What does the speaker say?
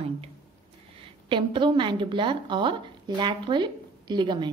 Temporomandibular or lateral ligament.